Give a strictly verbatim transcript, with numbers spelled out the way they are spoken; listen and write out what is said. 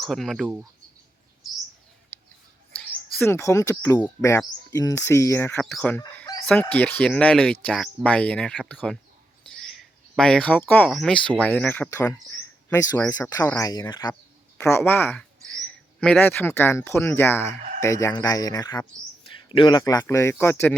คนมาดู ซึ่งผมจะปลูกแบบอินทรีย์นะครับทุกคน สังเกตเห็นได้เลยจากใบนะครับทุกคน ใบเขาก็ไม่สวยนะครับทุกคน ไม่สวยสักเท่าไหร่นะครับ เพราะว่าไม่ได้ทำการพ่นยาแต่อย่างใดนะครับ โดยหลักๆเลยก็จะ